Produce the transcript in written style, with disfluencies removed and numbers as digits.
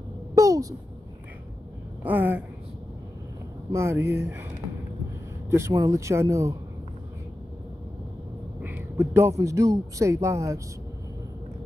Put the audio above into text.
Bulls. Alright. I'm out of here. Just want to let y'all know. But dolphins do save lives.